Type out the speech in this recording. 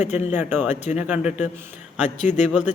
പറ്റണില്ല കേട്ടോ അച്ചുവിനെ കണ്ടിട്ട്. അച്ചു ഇതേപോലത്തെ.